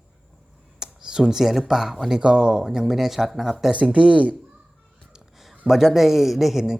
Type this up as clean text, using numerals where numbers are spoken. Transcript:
สูญเสียหรือเปล่า อันนี้ก็ยังไม่แน่ชัดนะครับ แต่สิ่งที่ บ่าวยอดได้เห็นอย่าง